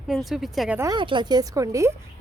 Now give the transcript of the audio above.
నేను చూపించా కదా, అట్లా చేసుకోండి.